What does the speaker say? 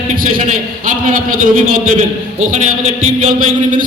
সেশনে আপনারা আপনাদের অভিমত দেবেন। ওখানে আমাদের টিম জলপাইগুড়ি।